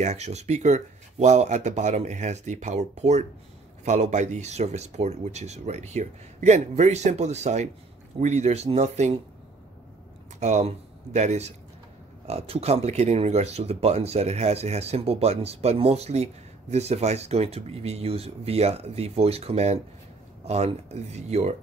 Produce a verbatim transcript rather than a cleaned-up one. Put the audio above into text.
Actual speaker, while at the bottom it has the power port, followed by the service port, which is right here. Again, very simple design. Really, there's nothing um, that is uh, too complicated in regards to the buttons that it has. It has simple buttons, but mostly this device is going to be used via the voice command on the, your